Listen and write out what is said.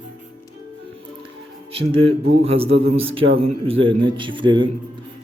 Şimdi bu hazırladığımız kağıdın üzerine çiftlerin